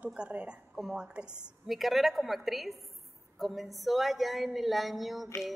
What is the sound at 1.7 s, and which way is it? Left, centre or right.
A woman's voice, centre.